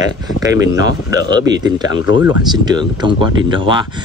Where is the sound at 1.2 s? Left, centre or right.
Centre.